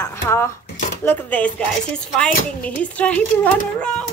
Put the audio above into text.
How? Look at this, guys. He's fighting me. He's trying to run around.